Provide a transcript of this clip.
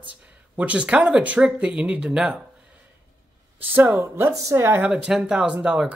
which is kind of a trick that you need to know. So let's say I have a $10,000